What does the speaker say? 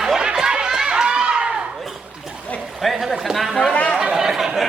เฮ้ยถ้าเกิดชนะนะ